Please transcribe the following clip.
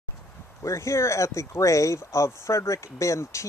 We're here at the grave of Frederick Benteen.